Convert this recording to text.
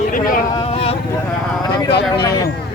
อันนี้พี่ดอน